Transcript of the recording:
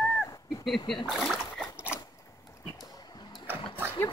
You